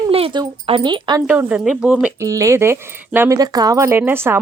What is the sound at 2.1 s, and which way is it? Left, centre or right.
Speech, right.